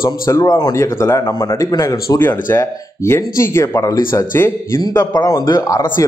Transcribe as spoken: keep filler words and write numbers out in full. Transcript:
செல்வராகவன் இயக்கத்தில் நம்ம நடிப்பு நாயகன் சூர்யா நடித்த என்ஜிகே படம் ரிலீஸ் ஆச்சு. இந்த படம் வந்து அரசியல்.